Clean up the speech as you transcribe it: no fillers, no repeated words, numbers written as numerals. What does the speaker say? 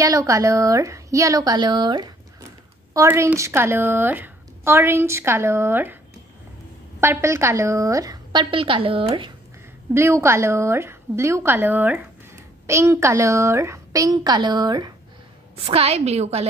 Yellow color, yellow color, orange color, orange color, purple color, purple color, blue color, blue color, pink color, pink color, sky blue color.